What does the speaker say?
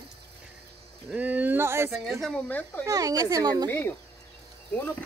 No, es en ese momento yo en ese momento. El mío. Uno.